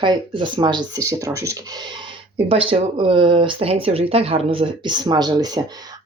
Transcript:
Хай засмажиться ще трошечки. Як бачите, стегенці вже і так гарно підсмажилися.